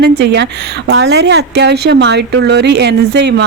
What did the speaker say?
ചെയ്യാൻ വളരെ അത്യാവശ്യമായിട്ടുള്ളൊരു എൻസൈമാണ്.